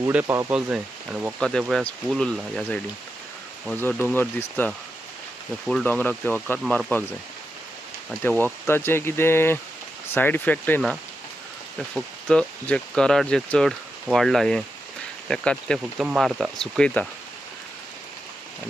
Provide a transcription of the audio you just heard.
फुडें पावपाक जाय. आनी वखद हें पळय फूल उरला ह्या सायडीन. हो जो दोंगर दिसता हे फूल दोंगराक ते वखद मारपाक जाय. आनी त्या वखदाचें कितें सायड इफेक्टय ना, ते फक्त जे कराट जे चड वाडला हें तेकाच ते फक्त मारता, सुकयता. आनी.